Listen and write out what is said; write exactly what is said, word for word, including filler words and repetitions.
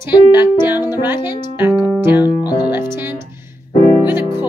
Hand, back down on the right hand, back down on the left hand, with a chord.